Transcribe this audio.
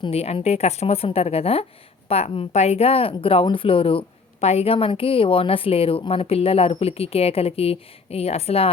అంటే కస్టమర్స్ ఉంటారు కదా, పైగా గ్రౌండ్ ఫ్లోరు, పైగా మనకి ఓనర్స్ లేరు. మన పిల్లల అరుపులకి కేకలకి అసలు.